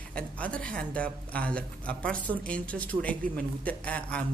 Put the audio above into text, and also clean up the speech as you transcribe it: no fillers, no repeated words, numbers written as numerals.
And other hand, the person enters to an agreement with the